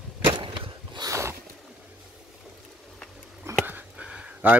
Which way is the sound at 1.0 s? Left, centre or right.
Right.